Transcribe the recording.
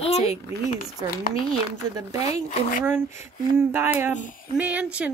Take these for me into the bank and run buy a mansion.